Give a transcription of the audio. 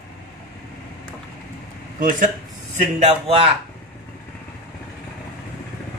Cưa xích Shindaiwa.